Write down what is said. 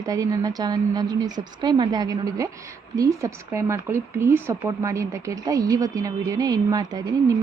ಇದ್ದೀನಿ, ನನ್ನ ಚಾನಲ್ ಏನಾದರೂ ನೀವು ಸಬ್ಸ್ಕ್ರೈಬ್ ಮಾಡದೆ ಹಾಗೆ ನೋಡಿದರೆ ಪ್ಲೀಸ್ ಸಬ್ಸ್ಕ್ರೈಬ್ ಮಾಡ್ಕೊಳ್ಳಿ, ಪ್ಲೀಸ್ ಸಪೋರ್ಟ್ ಮಾಡಿ ಅಂತ ಕೇಳ್ತಾ ಇವತ್ತಿನ ವೀಡಿಯೋನ ಎಂಡ್ ಮಾಡ್ತಾ ಇದ್ದೀನಿ. ನಿಮ್ಮ.